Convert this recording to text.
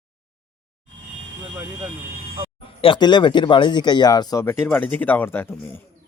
তোমার বাড়ি কানো? একতিলে বেটির বাড়ি জিকাইয়া আরছো, বেটির বাড়ি যে কিতা করতায় তুমি?